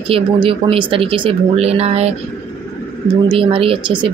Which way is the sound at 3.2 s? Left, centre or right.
Right.